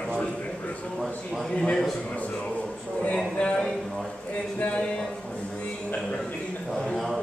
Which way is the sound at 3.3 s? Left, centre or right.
Centre.